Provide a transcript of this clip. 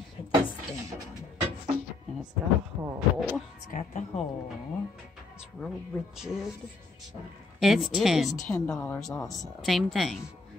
Put this down. And it's got a hole. It's got the hole. It's real rigid. It's 10. It is $10 also. Same thing.